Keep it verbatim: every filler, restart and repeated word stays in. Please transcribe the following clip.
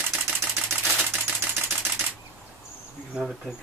You can have a take.